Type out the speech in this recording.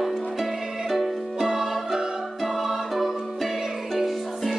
(no speech)